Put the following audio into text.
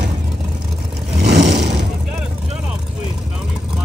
He's got a shut-off switch, Tony.